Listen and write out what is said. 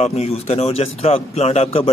आपने यूज़ करना है। और जैसे थोड़ा प्लांट आपका।